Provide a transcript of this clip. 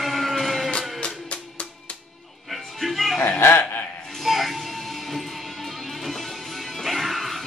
Let's keep it up. Fight!